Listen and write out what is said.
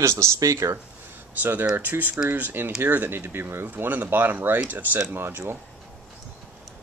Is the speaker. So there are two screws in here that need to be removed, one in the bottom right of said module.